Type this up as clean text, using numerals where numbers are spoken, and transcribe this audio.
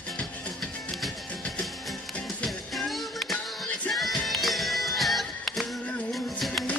I said, I'm gonna tie you up, but I won't tie you.